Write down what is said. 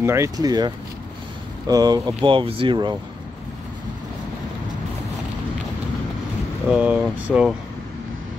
Nightly, above zero. So.